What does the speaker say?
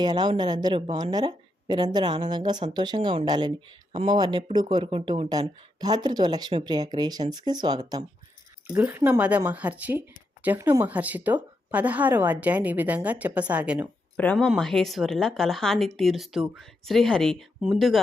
ఎలా ఉన్నారు? అందరూ బాగున్నారా? మీరందరూ ఆనందంగా సంతోషంగా ఉండాలని అమ్మవారిని ఎప్పుడూ కోరుకుంటూ ఉంటాను. ధాత్రితో లక్ష్మీప్రియ క్రియేషన్స్కి స్వాగతం. గృహ్ణమద మహర్షి జహ్ను మహర్షితో 16వ అధ్యాయాన్ని ఈ విధంగా చెప్పసాగాను. బ్రహ్మ మహేశ్వరుల కలహాన్ని తీరుస్తూ శ్రీహరి ముందుగా.